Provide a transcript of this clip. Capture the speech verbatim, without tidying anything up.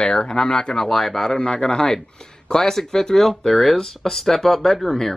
There, and I'm not gonna lie about it. I'm not gonna hide. Classic fifth wheel, there is a step-up bedroom here.